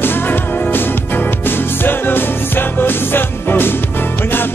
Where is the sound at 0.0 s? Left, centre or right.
Left.